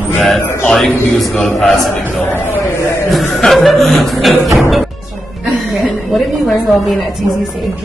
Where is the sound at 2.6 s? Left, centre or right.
Left.